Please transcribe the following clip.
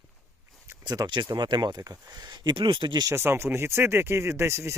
Це так, чисто математика. І плюс тоді ще сам фунгіцид, який десь.